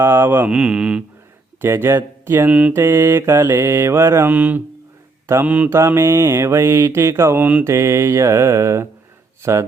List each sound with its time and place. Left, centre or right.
0.0 s mantra: right
0.5 s speech: centre
1.6 s mantra: right
2.5 s speech: centre
2.7 s mantra: right
4.3 s mantra: right
5.2 s mantra: right
5.5 s mantra: centre
5.7 s mantra: right
7.3 s mantra: right
7.6 s mantra: right